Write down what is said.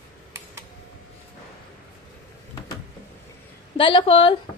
Dailo khol.